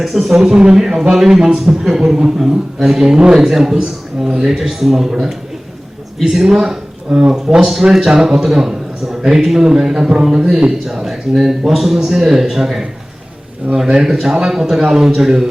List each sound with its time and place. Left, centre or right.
0.0 s a man's voice: centre
6.5 s a man's voice: centre
13.9 s a man's voice: centre